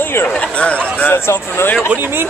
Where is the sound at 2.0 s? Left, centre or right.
Right.